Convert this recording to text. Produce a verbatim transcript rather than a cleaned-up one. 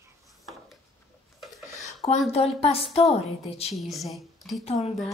Quando il pastore decise di tornare.